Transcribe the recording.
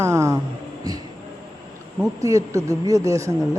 108 திவ்ய தேசங்களில்.